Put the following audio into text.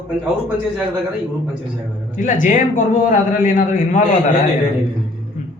ಅವರು ಪಂಚಾಯತ್ ಜಾಗದಾಗರ, ಇವರು ಪಂಚಾಯತ್ ಜಾಗದಾಗರ. ಇಲ್ಲ, JM ಕೊರ್ಬು ಅವರು ಅದರಲ್ಲಿ ಏನಾದ್ರು ಇನ್ವಾಲ್ವ್ ಅದಾರ? ಏನಿಲ್ಲ, ಏನಿಲ್ಲ, ಏನಿಲ್ಲ.